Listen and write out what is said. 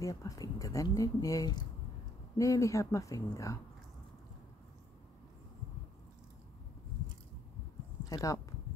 Had my finger then, didn't you? Nearly had my finger. Head up.